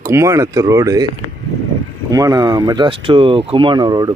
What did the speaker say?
கும்மாணத்து road, Kumbanam Madras to Kumbanam road.